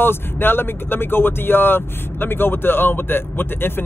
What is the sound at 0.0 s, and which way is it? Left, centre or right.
Speech, left.